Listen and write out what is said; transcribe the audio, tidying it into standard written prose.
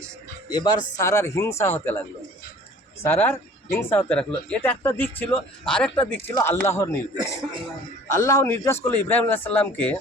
এবার সারার হিংসা হতে লাগলো, সারার হিংসা হতে লাগলো। এটা একটা দিক ছিল। আরেকটা দিক ছিল আল্লাহর নির্দেশ। আল্লাহ নির্দেশ করলো ইব্রাহিম আলাইহিস সালামকে।